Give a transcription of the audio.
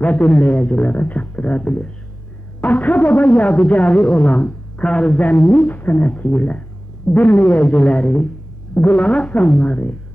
و دینله‌ییجیلره چاتدیرا بیلیر. آتا-بابا یادگاری اولان تارزنلیک صنعتی ایله دینله‌ییجیلری، قولاق آسانلاری.